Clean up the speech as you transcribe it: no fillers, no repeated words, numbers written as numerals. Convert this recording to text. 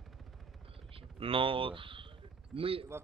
Хорошо. Но... Да. Мы.